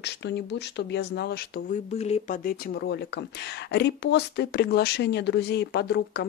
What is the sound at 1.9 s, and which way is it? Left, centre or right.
Speech, left.